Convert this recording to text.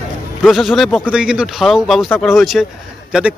প্রশাসনের পক্ষ থেকে কিন্তু ঢালাও ব্যবস্থা করা হয়েছে যাতে।